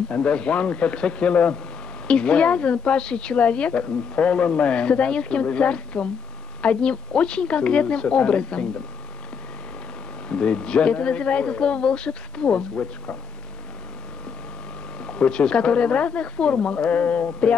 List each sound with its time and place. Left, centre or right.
0.1 s a woman's voice: left
10.2 s a woman's voice: left
15.0 s a woman's voice: centre